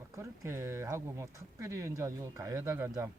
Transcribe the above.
그렇게 하고 뭐 특별히 이제 요 가에다가 이제.